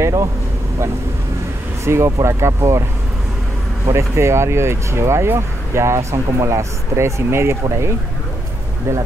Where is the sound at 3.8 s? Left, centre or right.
Right.